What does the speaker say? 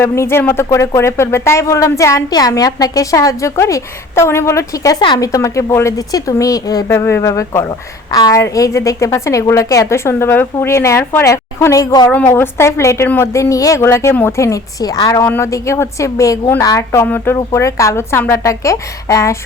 নিজের মতো করে করে ফেলবে। তাই বললাম যে আন্টি আমি আপনাকে সাহায্য করি। তো উনি বললো ঠিক আছে আমি তোমাকে বলে দিচ্ছি, তুমি এভাবে এভাবে করো। আর এই যে দেখতে পাচ্ছেন এগুলোকে এত সুন্দরভাবে পুড়িয়ে নেওয়ার পর এখন এই গরম অবস্থায় প্লেটের মধ্যে নিয়ে এগুলাকে মথে নিচ্ছি। আর অন্যদিকে হচ্ছে বেগুন আর টমেটোর উপরে কালো চামড়াটাকে।